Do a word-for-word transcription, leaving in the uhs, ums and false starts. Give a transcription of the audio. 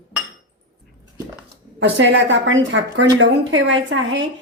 असं याला आता आपण झाकण लावून ठेवायचं आहे.